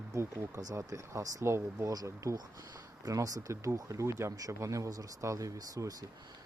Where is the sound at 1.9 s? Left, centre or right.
Right.